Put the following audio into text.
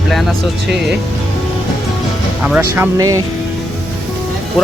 Plan আছে হচ্ছে আমরা সামনে।